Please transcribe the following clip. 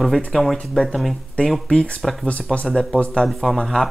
Aproveita que a 1xBet também tem o Pix para que você possa depositar de forma rápida.